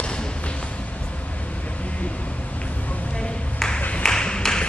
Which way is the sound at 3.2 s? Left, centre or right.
Left.